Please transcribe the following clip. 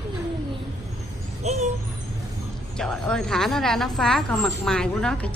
Trời ơi, thả nó ra nó phá con mặt mày của nó kìa.